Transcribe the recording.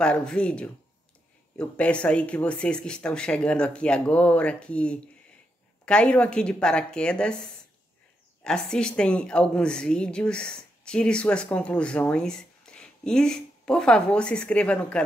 Para o vídeo, eu peço aí que vocês que estão chegando aqui agora, que caíram aqui de paraquedas, assistem alguns vídeos, tirem suas conclusões e, por favor, se inscreva no canal.